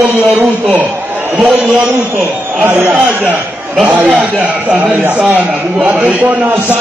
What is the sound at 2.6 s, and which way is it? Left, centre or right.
A man's voice, right.